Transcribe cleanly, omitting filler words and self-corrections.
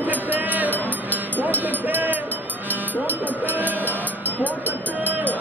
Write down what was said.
Shakti, Om Shakti, Om Shakti, Om Shakti.